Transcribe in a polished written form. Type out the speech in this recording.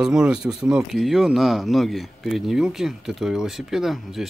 Возможности установки ее на ноги передней вилки вот этого велосипеда. Здесь.